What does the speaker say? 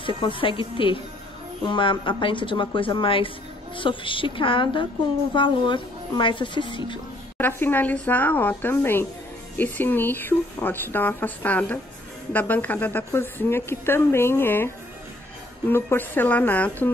Você consegue ter uma aparência de uma coisa mais sofisticada com um valor mais acessível. Para finalizar, ó, também esse nicho, ó, deixa eu dar uma afastada da bancada da cozinha, que também é no porcelanato.